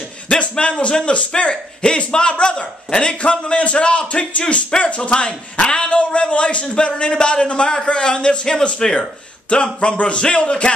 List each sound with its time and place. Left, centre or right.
0.3 s a man's voice: left
5.1 s a man's voice: left